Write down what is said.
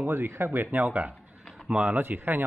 Có gì khác biệt nhau cả, mà nó chỉ khác nhau.